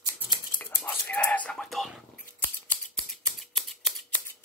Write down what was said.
Get them last few hairs, then we're done.